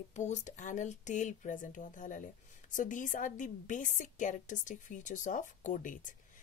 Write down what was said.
Post anal tail present ཡོང་ང་ཧ་ལ་ལེ། So these are the basic characteristic features of chordates.